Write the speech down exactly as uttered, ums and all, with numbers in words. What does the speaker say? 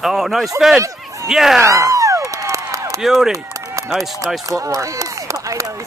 Oh, nice fin! Yeah! Beauty. Nice, nice footwork. I know.